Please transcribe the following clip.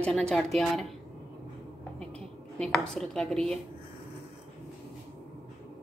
चना चाट तैयार है। देखें कितनी खूबसूरत लग रही है।